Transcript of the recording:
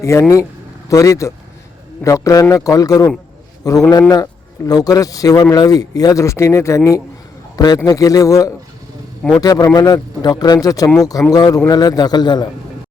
यांनी त्वरित डॉक्टरांना कॉल करून रुग्णांना लवकरच सेवा मिळावी या दृष्टीने त्यांनी प्रयत्न केले व मोठ्या प्रमाणात डॉक्टरांचा चमू खामगाव रुग्णालयात दाखल झाला.